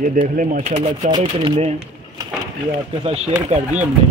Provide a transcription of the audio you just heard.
ये देख लें माशाल्लाह चारों परिंदे हैं, ये आपके साथ शेयर कर दिए हमने।